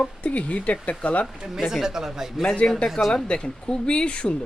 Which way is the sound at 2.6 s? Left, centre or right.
Left.